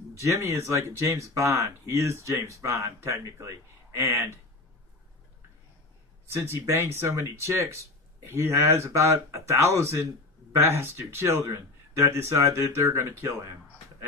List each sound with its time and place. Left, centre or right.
0.2 s speech: right
6.3 s speech: right
13.2 s a sound: right